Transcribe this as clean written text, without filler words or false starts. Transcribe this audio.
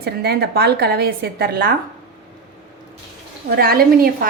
வச்சுருந்தேன் இந்த பால் கலவையை சேர்த்துடலாம். ஒரு அலுமினிய.